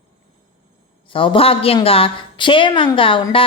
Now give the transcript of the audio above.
సౌభాగ్యంగా క్షేమంగా ఉండాలి.